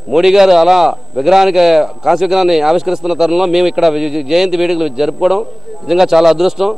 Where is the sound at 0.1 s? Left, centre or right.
Centre.